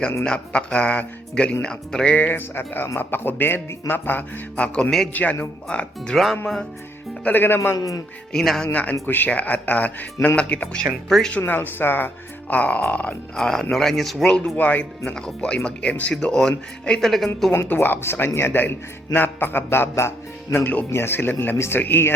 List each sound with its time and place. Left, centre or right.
0.3 s speech: centre
2.1 s speech: left
5.6 s speech: centre
7.3 s speech: left
8.3 s speech: centre
8.6 s speech: left
13.3 s speech: centre
14.5 s speech: left
17.1 s speech: centre
17.5 s speech: left